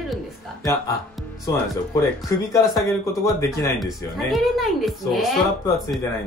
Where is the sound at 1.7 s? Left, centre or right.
Centre.